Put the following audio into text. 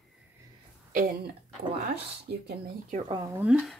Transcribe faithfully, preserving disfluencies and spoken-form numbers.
In gouache, you can make your own.